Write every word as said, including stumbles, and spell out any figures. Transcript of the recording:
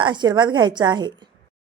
आशीर्वाद घ्यायचा आहे.